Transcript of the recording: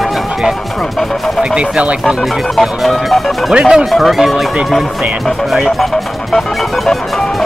Or some shit. Probably. Like they sell like religious dildos or... What if those hurt you like they do in Sand Fight?